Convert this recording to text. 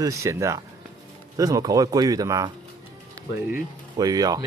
是咸的啊，这是什么口味？鲑鱼的吗？鲔鱼。鲔鱼哦。